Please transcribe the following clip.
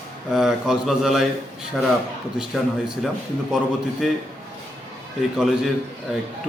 কক্সবাজার জেলায় সেরা প্রতিষ্ঠান হয়েছিলাম, কিন্তু পরবর্তীতে এই কলেজের একটু।